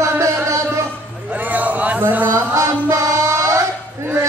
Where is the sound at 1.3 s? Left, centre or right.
Right.